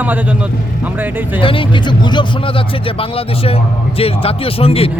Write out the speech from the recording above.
আমাদের জন্য, আমরা এটাই চাই। ইদানিং কিছু গুজব শোনা যাচ্ছে যে বাংলাদেশে যে জাতীয় সঙ্গীত।